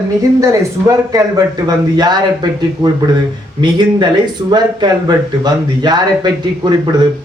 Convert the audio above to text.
மிகிந்தலை சுவர் கல்வெட்டு வந்து யாரை பற்றி குறிப்பிடுது? மிகிந்தலை சுவர் கல்வெட்டு வந்து யாரை பற்றி குறிப்பிடுது?